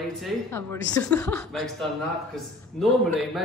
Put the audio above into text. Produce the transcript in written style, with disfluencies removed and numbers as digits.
80. I've already done that. Meg's done that because normally